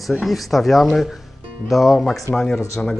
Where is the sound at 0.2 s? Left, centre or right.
Centre.